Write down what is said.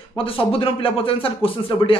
ମୋତେ ସବୁଦିନ ପିଲା ପଚାରନ୍ତି, sir, questions level ଟିକେ।